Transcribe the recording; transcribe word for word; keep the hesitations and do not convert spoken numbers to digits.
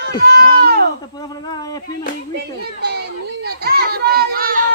No, no, te puedo fregar, hay espinas y viste. Niño, te vas a fregar.